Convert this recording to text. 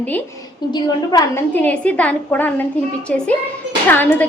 ఇంక ఇదిగోండి ఇప్పుడు అన్నం తినేసి దానికి కూడా అన్నం తినిపించేసి షాను.